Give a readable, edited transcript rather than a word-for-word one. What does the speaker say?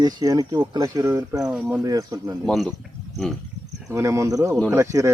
చేనికి 1,20,000 మందు చేస్తుంటున్నాను. మందు. నూనె మందులు 1,20,000.